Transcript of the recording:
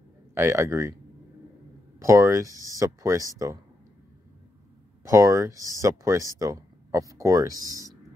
I agree. Por supuesto. Por supuesto. Of course.